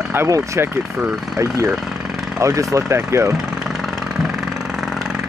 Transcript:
I won't check it for a year. I'll just let that go.